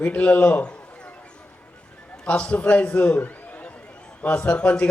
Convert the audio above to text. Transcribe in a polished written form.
వీటిలలో first prize మా సర్పంచ్.